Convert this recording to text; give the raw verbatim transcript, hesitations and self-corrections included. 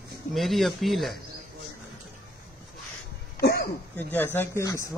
मेरी अपील है कि जैसा कि इस।